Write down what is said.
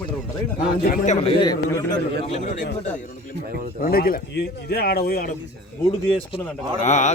2 kilo. ఇదే ఆడ పోయి ఆడ గూడు తీసుకున్నదంట.